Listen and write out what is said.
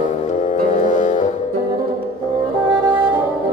(no speech)